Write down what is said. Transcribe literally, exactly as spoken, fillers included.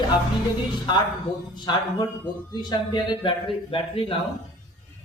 আপনি যদি ষাট ষাট ভোল্ট বত্রিশ অ্যাম্পিয়ারের ব্যাটারি ব্যাটারি নাও।